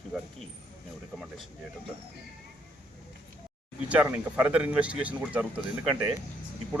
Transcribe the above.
గారికి మేము రికమెండేషన్ చేయడం జరుగుతుంది. విచారణ ఇంకా ఫర్దర్ ఇన్వెస్టిగేషన్ కూడా జరుగుతుంది. ఎందుకంటే ఇప్పుడు.